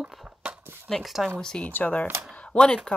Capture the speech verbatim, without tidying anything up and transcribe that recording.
Next time we see each other, when it comes.